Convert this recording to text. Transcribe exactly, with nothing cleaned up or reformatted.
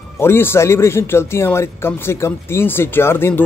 और ये सेलिब्रेशन चलती है हमारी कम से कम तीन से चार दिन।